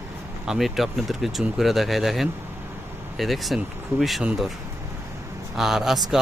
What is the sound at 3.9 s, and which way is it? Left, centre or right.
Speech, right.